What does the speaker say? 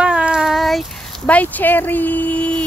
Bye! Bye, Cherry!